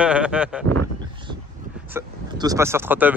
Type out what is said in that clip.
Tout se passe sur Throttle.